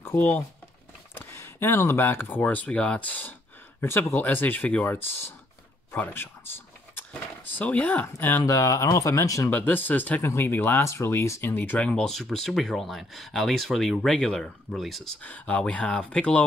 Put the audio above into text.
Cool. And on the back, of course, we got your typical S.H.Figuarts product shots. So yeah, and I don't know if I mentioned, but this is technically the last release in the Dragon Ball Super Superhero line, at least for the regular releases. We have Piccolo.